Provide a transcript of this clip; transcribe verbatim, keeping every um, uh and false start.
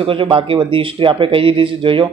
શકો છો. બાકી બધી હિસ્ટ્રી આપણે કહી દીધી છે, જોઈ લો.